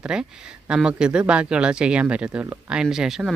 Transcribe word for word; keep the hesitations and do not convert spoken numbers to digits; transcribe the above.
മാത്രമേ നമുക്കിത് ബാക്കിയുള്ളത് ചെയ്യാൻ പറ്റത്തുള്ളൂ. അതിന് ശേഷം.